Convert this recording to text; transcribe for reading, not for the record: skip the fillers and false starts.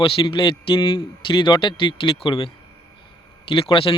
Simply এই three ডটে click করবে। ক্লিক করার।